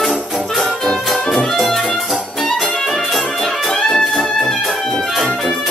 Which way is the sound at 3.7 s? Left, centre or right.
Left.